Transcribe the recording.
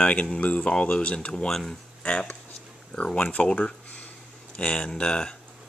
I can move all those into one app or one folder, and